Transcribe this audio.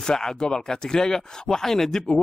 Difaaca gobolka Tigreega, waxayna dib ugu.